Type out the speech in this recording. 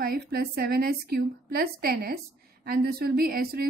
5 plus 7s cube plus 10s, and this will be s raised